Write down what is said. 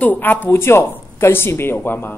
度啊，不就跟性别有关吗？